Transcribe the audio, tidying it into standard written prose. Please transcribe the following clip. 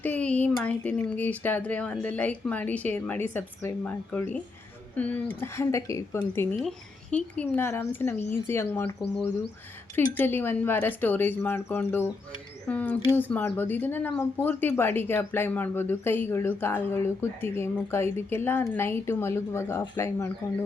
ಈ ಮಾಹಿತಿ ನಿಮಗೆ ಇಷ್ಟ ಆದರೆ ಒಂದು ಲೈಕ್ ಮಾಡಿ, ಶೇರ್ ಮಾಡಿ, ಸಬ್ಸ್ಕ್ರೈಬ್ ಮಾಡ್ಕೊಳ್ಳಿ ಅಂತ ಕೇಳ್ಕೊತೀನಿ. ಈ ಕ್ರೀಮ್ನ ಆರಾಮ್ಸೆ ನಾವು ಈಸಿಯಾಗಿ ಮಾಡ್ಕೊಬೋದು. ಫ್ರಿಜ್ಜಲ್ಲಿ ಒಂದು ವಾರ ಸ್ಟೋರೇಜ್ ಮಾಡಿಕೊಂಡು ಯೂಸ್ ಮಾಡ್ಬೋದು. ಇದನ್ನು ನಮ್ಮ ಪೂರ್ತಿ ಬಾಡಿಗೆ ಅಪ್ಲೈ ಮಾಡ್ಬೋದು. ಕೈಗಳು, ಕಾಲುಗಳು, ಕುತ್ತಿಗೆ, ಮುಖ ಇದಕ್ಕೆಲ್ಲ ನೈಟು ಮಲಗುವಾಗ ಅಪ್ಲೈ ಮಾಡಿಕೊಂಡು.